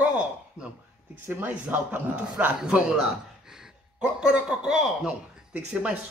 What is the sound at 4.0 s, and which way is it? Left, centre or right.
A man's voice, centre.